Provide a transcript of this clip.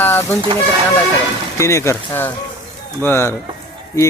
2-3 acre कांदा आहे सगळा. 3 एकर. हा. बर.